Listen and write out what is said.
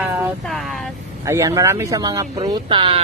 Prutas. Ayan, marami siya mga prutas.